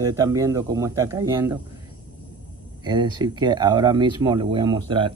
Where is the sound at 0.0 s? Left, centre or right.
Centre.